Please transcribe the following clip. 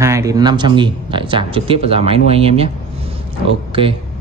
2 đến 500 nghìn. Đấy, giảm trực tiếp vào giá máy luôn anh em nhé. Ok.